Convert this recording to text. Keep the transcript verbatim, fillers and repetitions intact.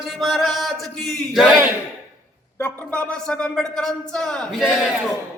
महाराज की जय. डॉक्टर बाबासाहेब आंबेडकरांचा विजय असो.